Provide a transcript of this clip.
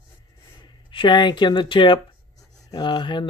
shank and the tip and